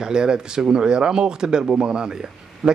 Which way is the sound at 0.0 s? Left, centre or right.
Centre.